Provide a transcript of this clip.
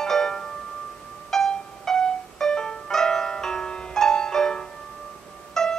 (no speech)